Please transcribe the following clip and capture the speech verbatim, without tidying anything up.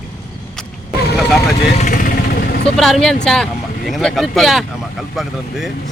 நல்லா சாப்பிட்டாச்சு. சூப்பராக அருமையாக இருந்துச்சா? ஆமாம், இது எங்கன்னா திருப்தியா? கல்பாக்கம். ஆமாம், கல்பாக்கத்துல இருந்து.